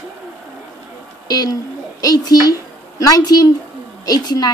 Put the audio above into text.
In 1989.